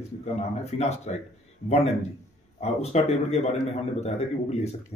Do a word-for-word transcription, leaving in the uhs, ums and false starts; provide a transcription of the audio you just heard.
इसका नाम है finasteride one M G, उसका टेबलेट के बारे में हमने बताया था कि वो भी ले सकते हैं।